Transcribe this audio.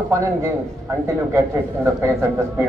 Fun and games until you get hit in the face at the speed.